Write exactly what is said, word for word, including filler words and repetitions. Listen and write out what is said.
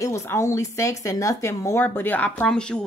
It was only sex and nothing more, but it, I promise you,